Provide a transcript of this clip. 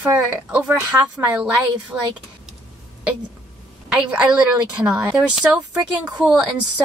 For over half my life, like, I literally cannot. They were so freaking cool and so